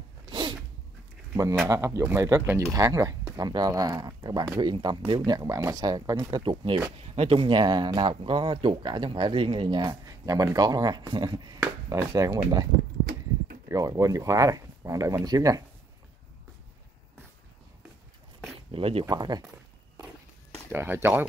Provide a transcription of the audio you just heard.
Mình là áp dụng này rất là nhiều tháng rồi, đâm ra là các bạn cứ yên tâm. Nếu nhà các bạn mà xe có những cái chuột nhiều, nói chung nhà nào cũng có chuột cả chứ không phải riêng gì nhà mình có đâu ha. Đây xe của mình đây. Rồi quên chìa khóa rồi, bạn đợi mình xíu nha. Mình lấy chìa khóa đây. Trời hơi chói.